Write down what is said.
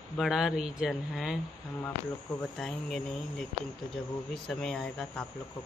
बड़ा रीज़न है, हम आप लोग को बताएंगे नहीं, लेकिन तो जब वो भी समय आएगा तो आप लोग को।